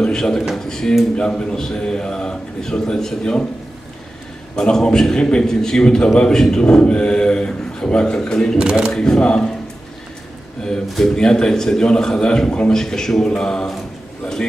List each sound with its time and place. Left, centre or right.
0.0 s a sound: centre
0.7 s a man's voice: centre
4.6 s a man's voice: centre
8.5 s speech: centre
8.9 s a man's voice: centre
10.6 s a man's voice: centre